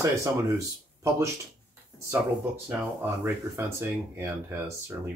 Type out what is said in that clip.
Say, as someone who's published several books now on rapier fencing and has certainly